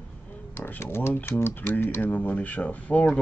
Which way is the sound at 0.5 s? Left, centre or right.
Left.